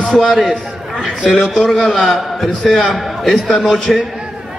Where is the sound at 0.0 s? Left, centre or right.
Centre.